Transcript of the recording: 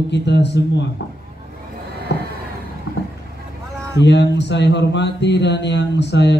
Kita semua. Yang saya hormati dan yang saya